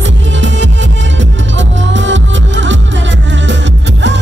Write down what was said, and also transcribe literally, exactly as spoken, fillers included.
โอ้ ละนา